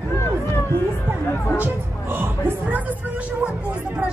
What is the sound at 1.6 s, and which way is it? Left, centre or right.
Music, right.